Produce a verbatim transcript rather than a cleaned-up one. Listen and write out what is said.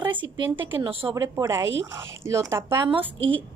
Recipiente que nos sobre por ahí, lo tapamos y